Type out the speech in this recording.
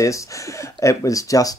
It was just